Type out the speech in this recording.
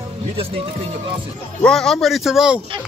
You just need to clean your glasses. Right, I'm ready to roll.